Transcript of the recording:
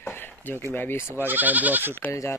जो कि मैं अभी सुबह के time blog shoot करने जा रहा।